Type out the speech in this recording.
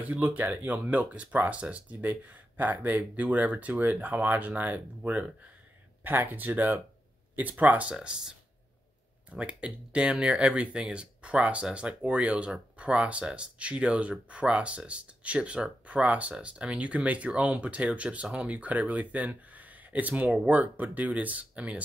You look at it, you know, milk is processed. They pack, they do whatever to it, homogenize, whatever, package it up. It's processed. Like, damn near everything is processed. Like, Oreos are processed. Cheetos are processed. Chips are processed. I mean, you can make your own potato chips at home. You cut it really thin. It's more work, but dude, it's, I mean, it's